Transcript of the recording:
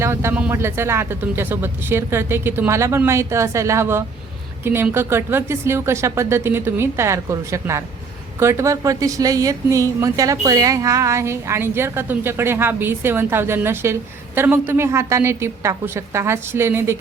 होता. मग म्हटलं चला आता तुमच्यासोबत शेअर करते की तुम्हाला पण माहीत असायला हवं की नेमकं कटवर्कची स्लीव कशा पद्धतीने तुम्ही तयार करू शकणार. कटवर्कवरती शिलाई येत नाही, मग त्याला पर्याय हा आहे. आणि जर का तुमच्याकडे हा B7000 नसेल तर मग तुम्ही हाताने टीप टाकू शकता. हात शिलाईने देखील.